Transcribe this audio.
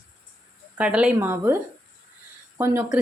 கடலை மாவு, கொஞ்சம்.